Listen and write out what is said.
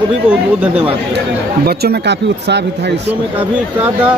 भी बहुत बहुत धन्यवाद करते हैं। बच्चों में काफ़ी उत्साह भी था। बच्चों में काफ़ी उत्साह था।